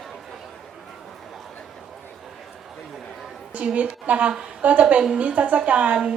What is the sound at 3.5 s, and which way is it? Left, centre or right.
A woman's voice, right.